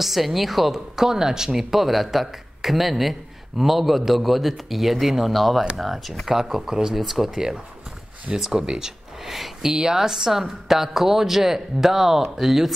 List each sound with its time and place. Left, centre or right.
0.0 s speech: centre
6.7 s speech: centre
7.0 s speech: centre
7.2 s speech: centre
9.7 s speech: centre